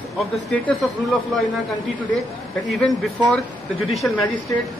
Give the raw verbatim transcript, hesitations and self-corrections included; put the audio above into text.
Of the status of rule of law in our country today, that even before the judicial magistrate.